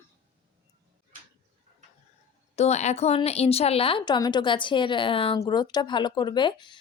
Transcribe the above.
তো এখন ইনশাল্লাহ টমেটো গাছের গ্রোথটা ভালো করবে।